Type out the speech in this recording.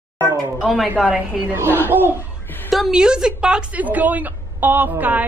Oh my god, I hated that. Oh, the music box is going off, guys.